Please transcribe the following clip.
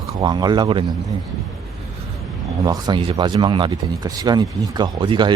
하고 안 갈라 그랬는데 막상 이제 마지막 날이 되니까 시간이 비니까 어디 갈.